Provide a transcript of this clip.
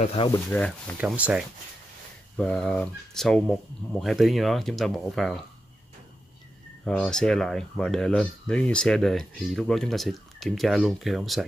Tháo bình ra và cắm sạc, và sau một hai tiếng gì đó chúng ta bỏ vào xe lại và đề lên. Nếu như xe đề thì lúc đó chúng ta sẽ kiểm tra luôn cái hệ thống sạc.